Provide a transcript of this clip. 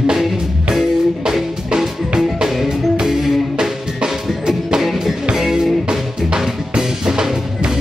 (no speech)